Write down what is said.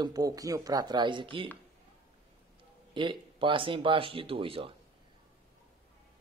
Um pouquinho para trás aqui e passa embaixo de dois, ó.